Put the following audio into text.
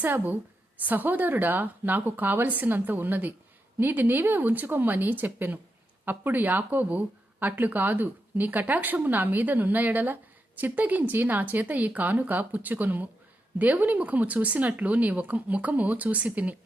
ఏశావు, సహోదరుడా, నాకు కావలసినంత ఉన్నది, నీది నీవే ఉంచుకొమ్మని చెప్పెను. అప్పుడు యాకోబు, అట్లు కాదు, నీ కటాక్షము నా మీద నున్న ఎడల చిత్తగించి నా చేత ఈ కానుక పుచ్చుకొనుము. దేవుని ముఖము చూసినట్లు నీ ముఖము చూసి తిని.